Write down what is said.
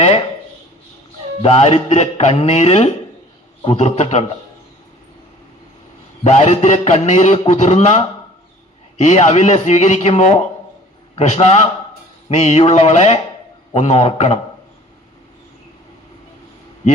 ദാരിദ്ര്യ കണ്ണീരിൽ കുതിർത്തിട്ടുണ്ട്. ദാരിദ്ര്യ കണ്ണീരിൽ കുതിർന്ന ഈ അവിലെ സ്വീകരിക്കുമ്പോ കൃഷ്ണ, നീ ഈയുള്ളവളെ ഒന്ന് ഓർക്കണം.